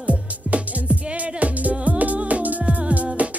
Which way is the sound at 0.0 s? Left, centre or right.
Right.